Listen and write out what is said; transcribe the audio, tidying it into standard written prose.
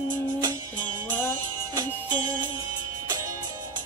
Me what we share.